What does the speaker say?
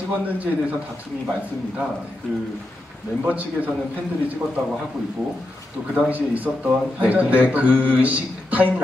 찍었는지에 대해서 다툼이 많습니다. 그 멤버 측에서는 팬들이 찍었다고 하고 있고 또 그 당시에 있었던 네, 근데 그 타임.